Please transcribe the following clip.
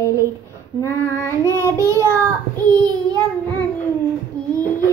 Nane bio.